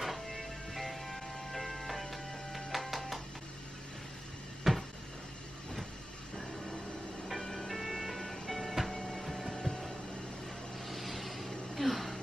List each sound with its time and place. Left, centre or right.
0.0 s music: centre
4.7 s a sound: centre
7.4 s music: centre
9.0 s printer: centre
9.6 s a sound: centre
10.9 s vehicle: centre